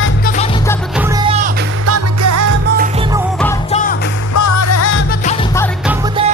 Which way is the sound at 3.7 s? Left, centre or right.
Left.